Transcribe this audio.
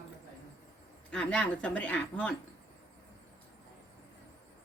อาบน้ำก็จะไม่ได้อาบฮ้อน